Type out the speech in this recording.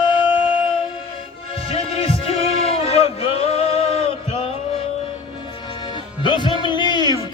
Щедрістю багата, до землі.